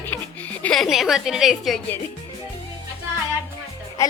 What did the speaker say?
നിയമത്തിന്റെ ടേസ്റ്റ് നോക്കിയത്.